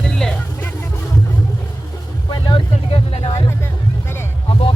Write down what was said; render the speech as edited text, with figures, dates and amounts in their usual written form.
ഇല്ലേ? ഇപ്പൊ എല്ലാവരും സ്ഥലത്തേക്ക് വരുന്നില്ല എല്ലാവരും. ആ.